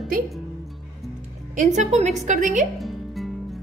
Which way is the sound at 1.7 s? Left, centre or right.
Right.